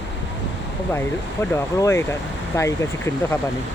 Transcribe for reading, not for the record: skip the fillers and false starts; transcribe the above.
พอใบพอดอกโรยก็ใบก็สิขึ้นตัวครับบัดนี้